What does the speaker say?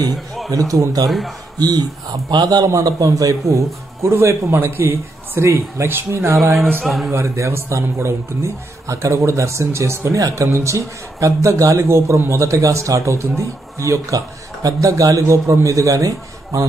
వెళుతూ ఉంటారు. ఈ పాదాల మండపం వైపు కుడివైపు మనకి శ్రీ లక్ష్మీనారాయణ స్వామి వారి దేవస్థానం కూడా ఉంటుంది. అక్కడ కూడా దర్శనం చేసుకుని అక్కడ నుంచి పెద్ద గాలిగోపురం మొదటగా స్టార్ట్ అవుతుంది. ఈ యొక్క పెద్ద గాలిగోపురం మీదుగానే మనం